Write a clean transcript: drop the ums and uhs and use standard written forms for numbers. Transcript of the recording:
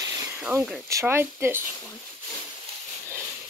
I'm gonna try this one.